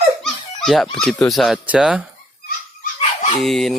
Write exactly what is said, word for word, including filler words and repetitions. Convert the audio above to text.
Ya, begitu saja. Ini.